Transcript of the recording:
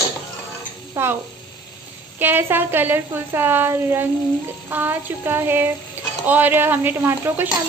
Wow, कैसा colourful सा रंग आ चुका है। और हमने टमाटरों को शामिल।